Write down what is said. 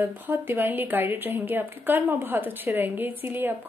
बहुत divinely guided रहेंगे, आपके कर्म बहुत अच्छे रहेंगे, इसीलिए आपको।